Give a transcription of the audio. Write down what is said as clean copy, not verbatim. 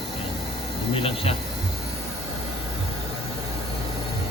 Ayan. Dumi lang siya.